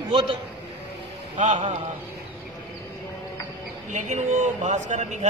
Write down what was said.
वो तो हाँ, लेकिन वो भास्कर अभी घर।